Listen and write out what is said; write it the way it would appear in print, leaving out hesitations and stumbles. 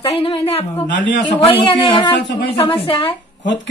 सही ना मैंने आपको कि नालियां सफाई होती वही है ना यहाँ है, हर साल सफाई करते हैं। समस्या है। खोद।